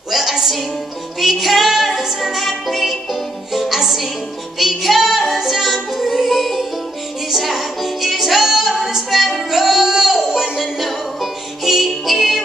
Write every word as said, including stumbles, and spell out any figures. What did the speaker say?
Well, I sing because I'm happy. I sing because I'm free. His eye is on the sparrow, and I know he.